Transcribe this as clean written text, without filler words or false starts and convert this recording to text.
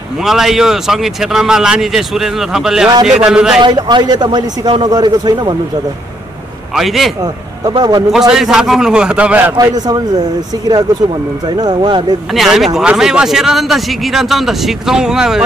मलाई यो सङ्गीत क्षेत्रमा लाने चाहिँ सुरेन्द्र थापाले। अहिले त मैले सिकाउन गरेको छैन भन्नुहुन्छ त। अहिले तपाईँ भन्नुहुन्छ कसरी थाहा पाउनुभयो तपाईँ? अहिलेसम्म सिकिरहेको छु भन्नुहुन्छ होइन उहाँहरूले। अनि हामी घरमै बसेर नि त सिकिरहन्छौँ नि त, सिक्छौँ।